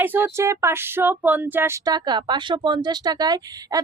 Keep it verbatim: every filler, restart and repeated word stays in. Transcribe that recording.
Price হচ্ছে পাঁচশো পঞ্চাশ টাকা, পাঁচশো পঞ্চাশ টাকায়।